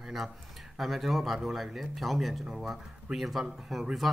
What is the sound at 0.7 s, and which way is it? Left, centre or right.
Speech, centre.